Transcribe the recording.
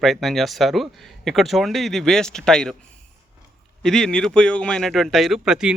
ప్రయత్నం చేస్తారు. ఇక్కడ చూడండి, ఇది వేస్ట్ టైరు, ఇది నిరుపయోగమైనటువంటి టైరు. ప్రతి